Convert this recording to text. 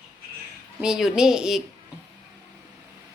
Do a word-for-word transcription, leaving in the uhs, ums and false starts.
มีอยู่นี่อีก